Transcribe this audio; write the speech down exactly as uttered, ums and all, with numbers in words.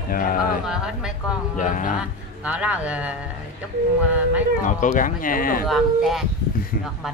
Cảm ơn hết mấy con. Dạ. Đó là chúc mấy con nội cố gắng nha. Gần xa. Được.